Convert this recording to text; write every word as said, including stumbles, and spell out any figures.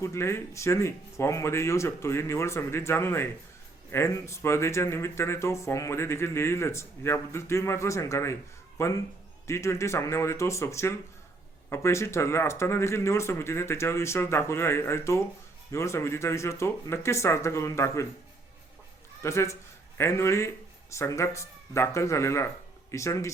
कुठल्याही क्षणी फॉर्ममध्ये येऊ शकतो हे निवड समितीत जाणून आहे. ऐन स्पर्धेच्या निमित्ताने तो फॉर्ममध्ये देखील येईलच, याबद्दल तीळ मात्र शंका नाही. पण टी ट्वेंटी सामन्यामध्ये तो सपशेल अपयशी ठरला असताना देखील निवड समितीने त्याच्यावर विश्वास दाखवला आहे आणि तो निवड समितीचा विश्वास तो नक्कीच सार्थ करून दाखवेल. तसेच ऐनवेळी संघात दाखल झालेला ईशान.